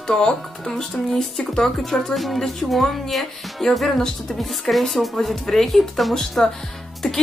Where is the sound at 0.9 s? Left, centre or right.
Centre.